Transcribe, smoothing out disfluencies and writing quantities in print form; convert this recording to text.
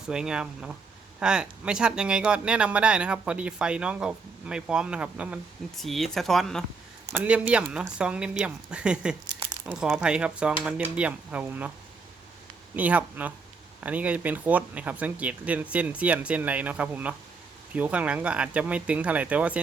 สวยงามเนาะถ้าไม่ชัดยังไงก็แนะนำมาได้นะครับ พอดีไฟน้องก็ไม่พร้อมนะครับแล้วมันสีสะท้อนเนาะมันเลี่ยมๆเนาะซองเลี่ยมๆ ต้องขออภัยครับซองมันเลี่ยมๆครับผมเนาะ นี่ครับเนาะอันนี้ก็จะเป็นโค้ดนะครับ สังเกตเส้นเส้นเสี้ยนเส้นอะไรเนาะครับผมเนาะ ผิวข้างหลังก็อาจจะไม่ตึงเท่าไหร่แต่ว่าเส้น